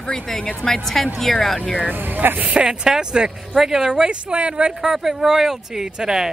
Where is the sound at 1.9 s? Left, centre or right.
Right.